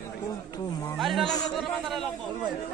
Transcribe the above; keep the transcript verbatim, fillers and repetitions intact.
কত মানুষ।